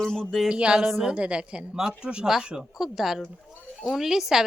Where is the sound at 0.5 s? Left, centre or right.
Centre.